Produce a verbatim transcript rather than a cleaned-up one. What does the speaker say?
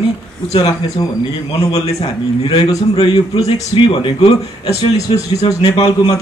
उच्च राख्नेछौँ भन्ने मनोबलले चाहिँ हामी हिँडिरहेको छौँ। र यो प्रोजेक्ट श्री भनेको astral space research नेपालको मात्र।